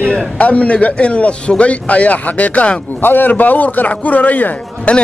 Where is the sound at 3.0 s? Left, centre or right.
Left.